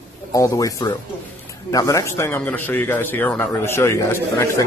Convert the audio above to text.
all the way through. Now, the next thing I'm going to show you guys here, or not really show you guys, but the next thing